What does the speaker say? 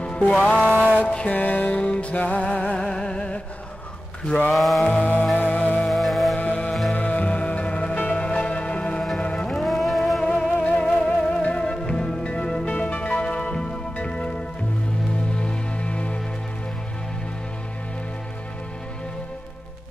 Why can't I cry?